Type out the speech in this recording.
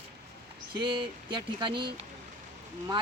हे त्या ठिकाणी.